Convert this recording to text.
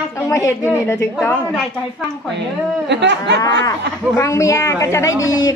ต้องมาเฮ็ดอยู่นี่แหละถูกต้อง ได้ใจฟังข่อยเด้อ ฟังเมียก็จะได้ดี